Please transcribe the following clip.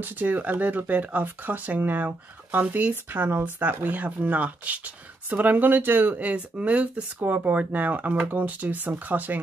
To do a little bit of cutting now on these panels that we have notched. So what I'm going to do is move the scoreboard now, and we're going to do some cutting.